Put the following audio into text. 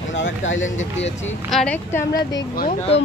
আমরা আরেকটা আইল্যান্ড দেখতে যাচ্ছি। আর একটা আমরা দেখবো। তো।